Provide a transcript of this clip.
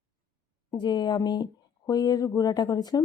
যে আমি খইয়ের গুঁড়াটা করেছিলাম।